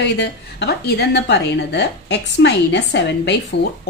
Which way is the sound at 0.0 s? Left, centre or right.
Left.